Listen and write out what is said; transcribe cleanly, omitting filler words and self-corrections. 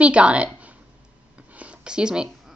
Speak on it. Excuse me.